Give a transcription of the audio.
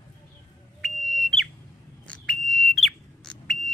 (no speech)